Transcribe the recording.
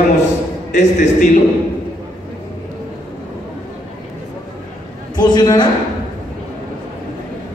Este estilo, ¿funcionará?